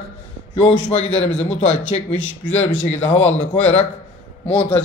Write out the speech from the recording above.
Yoğuşma giderimizi müteahhit çekmiş. Güzel bir şekilde havalını koyarak montaj.